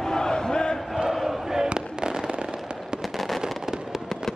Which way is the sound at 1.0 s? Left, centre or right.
Centre.